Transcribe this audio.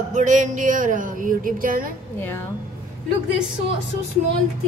Put in your YouTube channel. Yeah. Look, there's so small.